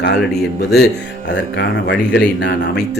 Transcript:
காலடி என்பது அதற்கான வழிகளை நான் அமைத்து.